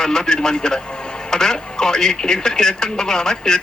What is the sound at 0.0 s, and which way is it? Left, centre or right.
Speech, centre.